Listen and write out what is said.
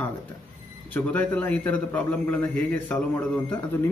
ಆಗುತ್ತೆ. ಸೊ ಗೊತ್ತಾಯ್ತಲ್ಲ ಈ ಥರದ ಪ್ರಾಬ್ಲಮ್ಗಳನ್ನು ಹೇಗೆ ಸಾಲ್ವ್ ಮಾಡೋದು ಅಂತ. ಅದು.